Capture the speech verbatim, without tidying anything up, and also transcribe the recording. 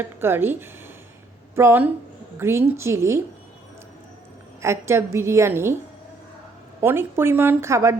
Curry, prawn green chilli, একটা বিরিয়ানি, অনেক পরিমাণ খাবার।